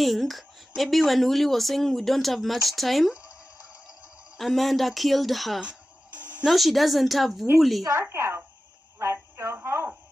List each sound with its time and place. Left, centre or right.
0.0 s speech: centre
4.4 s speech: centre
5.6 s music: centre
6.4 s speech: centre
7.9 s speech: right
8.9 s a sound: right